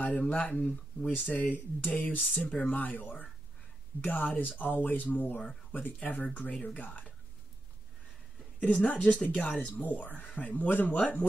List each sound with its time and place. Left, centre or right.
0.0 s speech: left
8.7 s speech: left